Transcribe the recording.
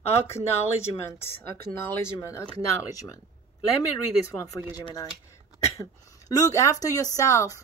Acknowledgement, acknowledgement, acknowledgement. Let me read this one for you, Gemini. Look after yourself.